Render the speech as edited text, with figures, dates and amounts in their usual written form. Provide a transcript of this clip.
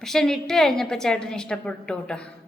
പക്ഷെ ഇട്ട് കഴിഞ്ഞപ്പോൾ ചേട്ടന് ഇഷ്ടപ്പെട്ടു കേട്ടോ.